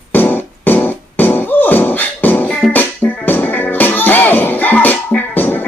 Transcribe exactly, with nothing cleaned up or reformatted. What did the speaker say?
Hey!